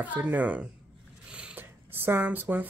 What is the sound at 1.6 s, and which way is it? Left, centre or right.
Speech, right.